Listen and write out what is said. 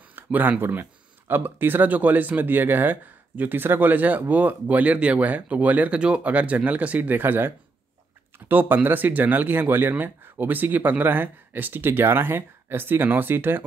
बुरहानपुर में। अब तीसरा जो कॉलेज में दिया गया है, जो तीसरा कॉलेज है वो ग्वालियर दिया हुआ है। तो ग्वालियर का जो अगर जनरल का सीट देखा जाए तो 15 सीट जनरल की है ग्वालियर में, ओबीसी की 15 है, एसटी के 11 हैं, एससी का 9 सीट है।